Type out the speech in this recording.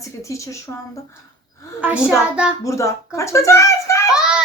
Secret Teacher şu anda. Aşağıda. Burada. Kaç kaç kaç kaç.